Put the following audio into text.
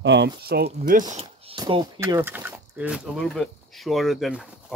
So this scope here is a little bit shorter than